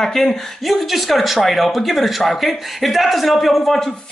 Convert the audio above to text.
In. You just got to try it out, but give it a try, okay? If that doesn't help you, I'll move on to